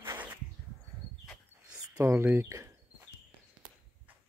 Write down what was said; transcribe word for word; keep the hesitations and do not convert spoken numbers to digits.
Stolik.